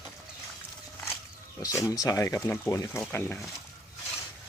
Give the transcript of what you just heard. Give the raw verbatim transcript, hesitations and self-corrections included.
ผสมทรายกับน้ำปูนให้เข้ากันนะครับ